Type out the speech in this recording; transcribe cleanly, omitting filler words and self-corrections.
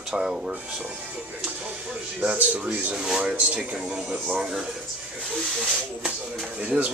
Tilework, so that's the reason why it's taking a little bit longer. It is